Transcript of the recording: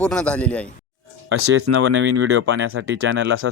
पूर्ण झालेली आहे. असेच नवनवीन व्हिडिओ पाहण्यासाठी चॅनलला.